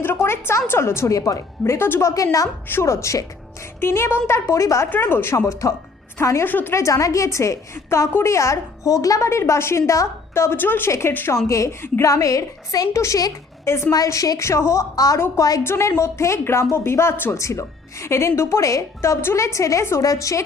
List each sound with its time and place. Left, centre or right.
0.2 s a woman's voice: left
3.8 s a woman's voice: left
4.9 s a woman's voice: left
5.5 s speech: left
6.4 s a woman's voice: left
6.7 s speech: left
9.3 s a woman's voice: left
11.4 s speech: left
12.9 s speech: left
13.9 s speech: left
14.9 s a woman's voice: left
15.6 s a woman's voice: left